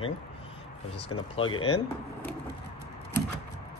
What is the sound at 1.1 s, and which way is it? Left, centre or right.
Speech, centre.